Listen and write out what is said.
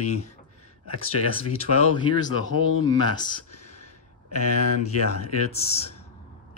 The XJS V12, here's the whole mess. And yeah, it's